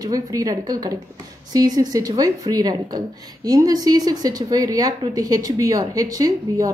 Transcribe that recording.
H5 free radical கிடைக்குது. C6H5 free radical. இந்த C6H5 react with HBr. HBr.